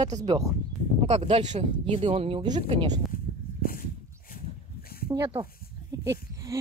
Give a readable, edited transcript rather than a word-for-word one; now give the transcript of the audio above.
Это сбег. Ну как, дальше еды он не убежит, конечно. Нету.